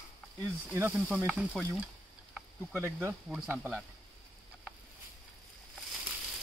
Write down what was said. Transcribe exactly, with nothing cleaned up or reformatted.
Is enough information for you to collect the wood sample at.